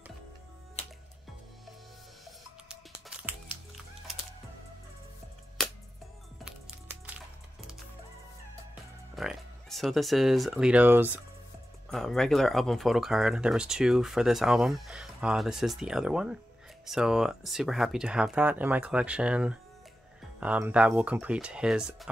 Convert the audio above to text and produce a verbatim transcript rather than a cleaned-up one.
Alright, so this is Leedo's uh, regular album photo card. There was two for this album. Uh, this is the other one. So super happy to have that in my collection. Um, that will complete his